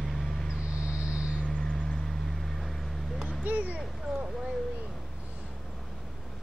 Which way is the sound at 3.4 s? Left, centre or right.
Right.